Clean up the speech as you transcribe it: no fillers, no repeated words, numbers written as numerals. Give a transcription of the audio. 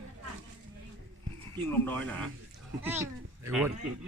กิ้งลงดอยหนา ไอ้อ้วน